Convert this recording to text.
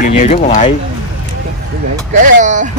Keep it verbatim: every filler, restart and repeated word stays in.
Nhiều nhiều chút mà mày. Cái.